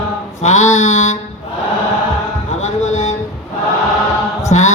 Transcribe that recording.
ফা। আবার বলেন ফা।